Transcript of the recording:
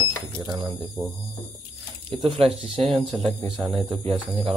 Pikiran nanti bohong. Itu flash disknya yang jelek di sana itu biasanya kalau.